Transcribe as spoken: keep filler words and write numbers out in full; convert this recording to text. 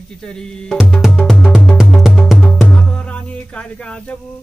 तितरी। अब रानी कालिका जब।